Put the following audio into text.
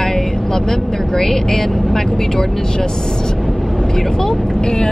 I love them, they're great, and Michael B. Jordan is just beautiful.